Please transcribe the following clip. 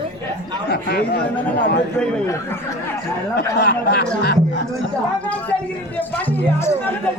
அப்படியே போய் வை. என் மேல தெளிக்கிறீங்க, பண்ணி அது மேல.